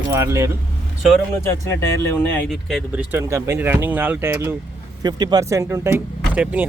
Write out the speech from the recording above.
వాడలేరు. Showroom నుంచి వచ్చిన టైర్లే ఉన్నాయి. 5కి 5 Bridgestone company. Running నాలుగు టైర్లు 50% ఉంటాయి. స్టెప్ని.